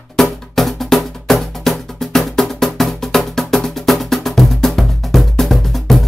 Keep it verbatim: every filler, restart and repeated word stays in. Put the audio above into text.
(no speech)